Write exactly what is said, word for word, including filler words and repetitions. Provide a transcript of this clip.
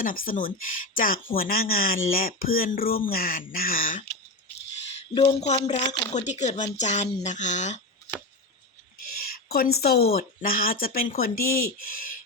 นับสนุนจากหัวหน้างานและเพื่อนร่วมงานนะคะ ดวงความรักของคนที่เกิดวันจันทร์นะคะ คนโสดนะคะจะเป็นคนที่